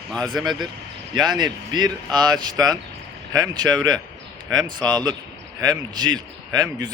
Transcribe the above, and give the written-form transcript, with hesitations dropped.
Malzemedir. Yani bir ağaçtan hem çevre, hem sağlık, hem cilt, hem güzel.